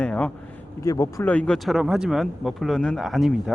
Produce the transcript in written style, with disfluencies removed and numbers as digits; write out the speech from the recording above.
이게 머플러인 것처럼 하지만 머플러는 아닙니다.